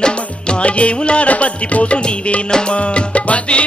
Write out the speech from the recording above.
మా ఏములాడ బద్ది పోతు నీవేనమ్మా. బద్ది.